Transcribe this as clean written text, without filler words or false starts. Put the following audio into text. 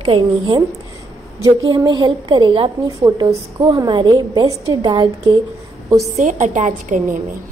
करनी है, जो कि हमें हेल्प करेगा अपनी फ़ोटोज़ को हमारे बेस्ट डैड के उससे अटैच करने में।